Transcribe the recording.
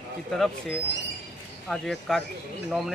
की तरफ से आज एक कार्ड।